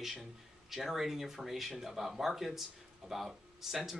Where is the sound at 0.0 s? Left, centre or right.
Centre.